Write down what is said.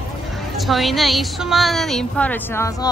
저희는 이 수많은 인파를 지나서